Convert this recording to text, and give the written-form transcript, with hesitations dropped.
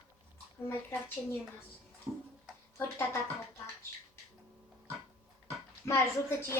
W Minecrafcie nie ma. Chodź, tata, kopać. Masz, rzucę ci.